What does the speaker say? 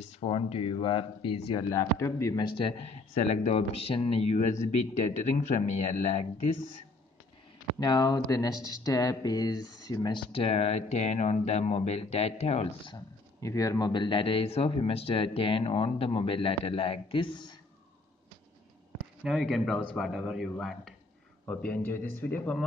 Phone to your PC or laptop, you must select the option USB tethering from here like this. Now the next step is you must turn on the mobile data also. If your mobile data is off, you must turn on the mobile data like this. Now you can browse whatever you want. Hope you enjoy this video. For more